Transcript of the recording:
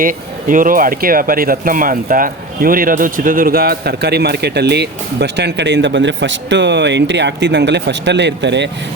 ಇವರು ಅಡಿಕೆ ವ್ಯಾಪಾರಿ ರತ್ನಮ್ಮ ಅಂತ. ಇವರಿರೋದು ಚಿತ್ರದುರ್ಗ ತರಕಾರಿ ಮಾರ್ಕೆಟಲ್ಲಿ. ಬಸ್ ಸ್ಟ್ಯಾಂಡ್ ಕಡೆಯಿಂದ ಬಂದರೆ ಫಸ್ಟು ಎಂಟ್ರಿ ಆಗ್ತಿದ್ದಂಗಲೇ ಫಸ್ಟಲ್ಲೇ ಇರ್ತಾರೆ.